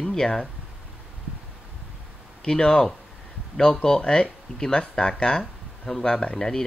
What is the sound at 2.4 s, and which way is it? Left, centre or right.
Speech, centre.